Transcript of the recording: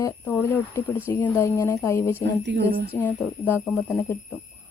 തോടിൽ ഒട്ടി പിടിച്ചിരിക്കുന്നതാ ഇങ്ങനെ കൈ വെച്ച് ജസ്റ്റ് ഇങ്ങനെ ഇതാക്കുമ്പോൾ തന്നെ കിട്ടും.